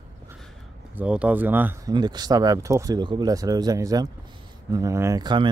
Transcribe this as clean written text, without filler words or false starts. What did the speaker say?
Zavod ozgina endi qishda baribir to'xtaydi-ku, bilasizlar o'zingiz ham.